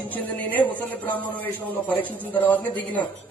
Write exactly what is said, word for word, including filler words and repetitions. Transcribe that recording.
నేనే ముసలి బ్రాహ్మణ వేషంలో పరీక్షించిన తర్వాతనే దిగిన.